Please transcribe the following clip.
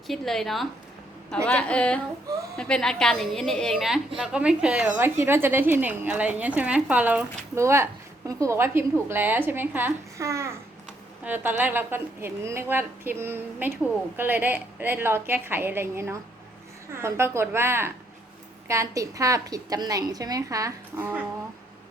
คิดเลยเนาะ แบบว่าเออ มันเป็นอาการอย่างนี้นี่เองนะ เราก็ไม่เคยแบบว่าคิดว่าจะได้ที่หนึ่งอะไรอย่างเงี้ยใช่ไหมพอเรารู้ว่าคุณครูบอกว่าพิมพ์ถูกแล้วใช่ไหมคะ ค่ะ เออตอนแรกเราก็เห็นนึกว่าพิมพ์ไม่ถูกก็เลยได้รอแก้ไขอะไรอย่างเงี้ยเนาะ ค่ะ ผลปรากฏว่าการติดภาพผิดตำแหน่งใช่ไหมคะอ๋อ